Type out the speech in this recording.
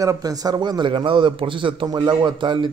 A pensar, bueno, el ganado de por sí se toma el agua tal y